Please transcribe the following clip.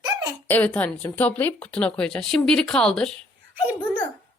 Değil mi? Evet anneciğim, toplayıp kutuna koyacaksın. Şimdi biri kaldır. Hayır, bunu.